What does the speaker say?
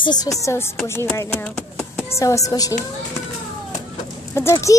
This was so squishy right now. So squishy. But they're cute.